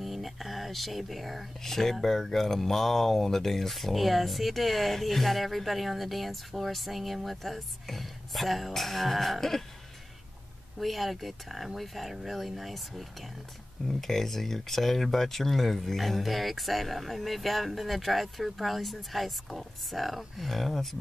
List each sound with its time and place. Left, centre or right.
0.0 s a sound: centre
1.6 s speech: centre
10.8 s speech: centre